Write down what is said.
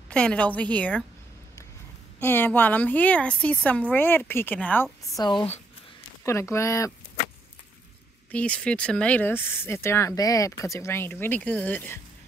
Planted over here. And while I'm here, I see some red peeking out. So I'm gonna grab these few tomatoes if they aren't bad, because it rained really good.